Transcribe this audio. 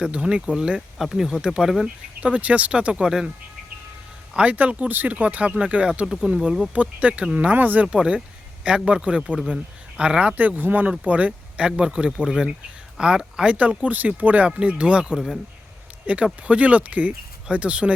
ধনী করলে আপনি হতে পারবেন, তবে চেষ্টা তো করেন। আয়াতুল কুরসির কথা আপনাকে এতটুকুন বলবো, প্রত্যেক নামাজের পরে একবার করে পড়বেন, আর রাতে ঘুমানোর পরে একবার করে পড়বেন, আর আয়াতুল কুরসি পড়ে আপনি দোয়া করবেন। এটার ফজিলত কি হয়তো শুনে।